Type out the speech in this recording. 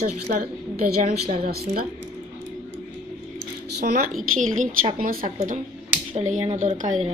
Çalışmışlar, becermişlerdi aslında. Sonra iki ilginç çakmağı sakladım. Şöyle yana doğru kaydırarak.